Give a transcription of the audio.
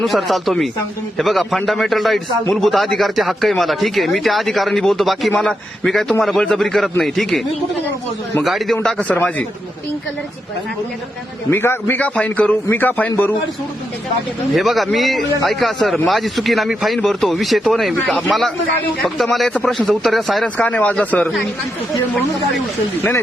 नुसार चालतो मी. हे बघा, फंडामेंटल राईट्स, मूलभूत अधिकार, ते हक्क आहे मला, ठीक आहे. मी त्या अधिकारांनी बोलतो, बाकी मला मी काय तुम्हाला बळजबरी करत नाही, ठीक आहे. मग गाडी देऊन टाका सर माझी. पिंक कलरची पण आतल्या कपड्यामध्ये. मी का फाईन करू? मी का फाईन भरू? हे बघा, मी ऐका सर, माझी चुकी ना, मी फाईन भरतो, विषय तो नाही. मला फक्त मला याचा प्रश्नाचं उत्तर द्या, सायरन्स का नाही वाजला सर? म्हणून गाडी उचलली. नाही.